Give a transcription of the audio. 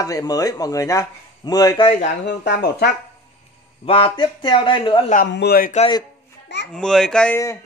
Rễ mới mọi người nhá. 10 cây giáng hương tam bảo sắc. Và tiếp theo đây nữa là 10 cây, 10 cây.